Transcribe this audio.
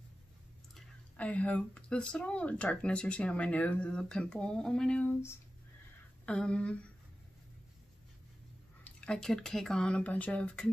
I hope this little darkness you're seeing on my nose is a pimple on my nose. I could cake on a bunch of